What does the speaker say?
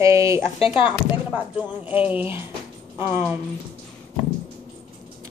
I'm thinking about doing a